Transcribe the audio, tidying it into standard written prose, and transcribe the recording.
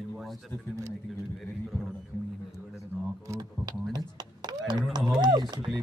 You watch the film, I think you'll be very proud of him. He delivered a knockout performance. I don't know how he used to play.